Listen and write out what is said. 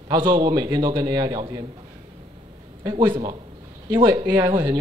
他说我每天都跟 AI 聊天。哎，为什么？因为 AI 会很有。